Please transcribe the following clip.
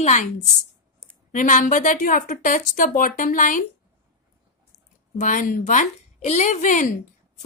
Lines. Remember that you have to touch the bottom line. 1, 1, 11.